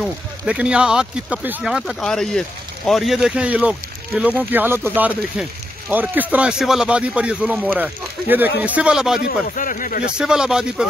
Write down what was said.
हूँ, लेकिन यहाँ आग की तपिश यहाँ तक आ रही है। और ये देखें, ये लोगों की हालत ज़ार देखें और किस तरह सिविल आबादी पर ये जुल्म हो रहा है। ये देखें, ये सिविल आबादी पर, ये सिविल आबादी पर।